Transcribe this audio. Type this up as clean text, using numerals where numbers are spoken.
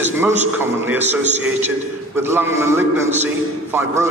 Is most commonly associated with lung malignancy, fibrosis.